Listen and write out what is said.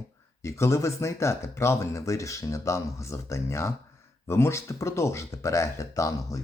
І коли ви знайдете правильне вирішення даного завдання, ви можете продовжити перегляд даного.